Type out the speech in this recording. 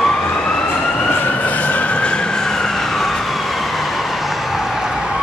(no speech)